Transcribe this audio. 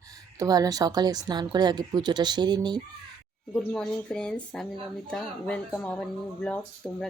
তো ভাবলাম সকালে স্নান করে আগে পুজোটা সেরে নিই। Good morning friends, আমি Namita, welcome our new blog. তোমরা